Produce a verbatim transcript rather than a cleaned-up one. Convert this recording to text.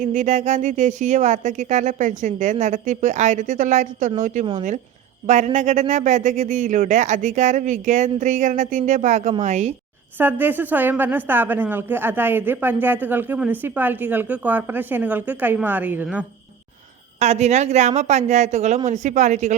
ഇന്ദിരാഗാന്ധി ദേശീയ വാർദ്ധക്യകാല പെൻഷന്റെ നടത്തിപ്പ് ആയിരത്തി തൊള്ളായിരത്തി തൊണ്ണൂറ്റി മൂന്നിൽ ഭരണഘടനാ ഭേദഗതിയിലൂടെ അധികാര വികേന്ദ്രീകരണത്തിന്റെ ഭാഗമായി തദ്ദേശ സ്വയംഭരണ സ്ഥാപനങ്ങൾക്ക്, അതായത് പഞ്ചായത്തുകൾക്ക്, മുനിസിപ്പാലിറ്റികൾക്ക്, കോർപ്പറേഷനുകൾക്ക് കൈമാറിയിരുന്നു. അതിനാൽ ഗ്രാമപഞ്ചായത്തുകളും മുനിസിപ്പാലിറ്റികളും.